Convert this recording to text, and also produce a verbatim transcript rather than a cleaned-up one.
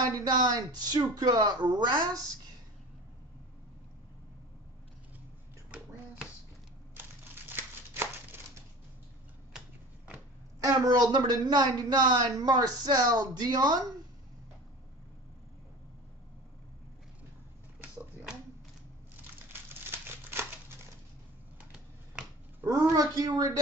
ninety-nine, Tuukka Rask. Tuukka Rask. Emerald number to ninety-nine, Marcel Dionne. Marcel Dionne. Rookie Redemption.